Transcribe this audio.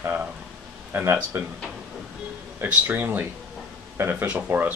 And that's been extremely beneficial for us.